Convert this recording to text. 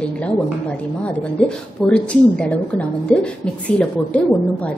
சரிங்களா? ஒன்றும் பாதியமாக அது வந்து பொரித்து இந்த அளவுக்கு நான் வந்து மிக்சியில் போட்டு ஒன்றும் பாதி.